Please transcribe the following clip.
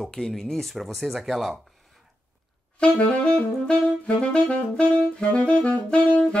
Toquei no início para vocês, aquela, ó.